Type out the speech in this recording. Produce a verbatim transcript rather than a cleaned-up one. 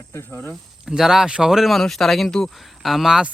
যারা শহরের মানুষ তারা কিন্তু আহ, মাছ।